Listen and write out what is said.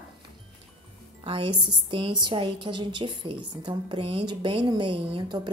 A esse estêncil aí que a gente fez. Então, prende bem no meinho, tô